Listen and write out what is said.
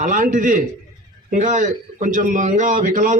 అలాంటిది ఇంకా కొంచెం ఇంకా వికలాంగ.